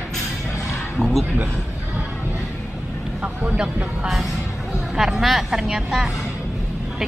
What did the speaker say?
Gugup nggak? Aku deg-degan karena ternyata.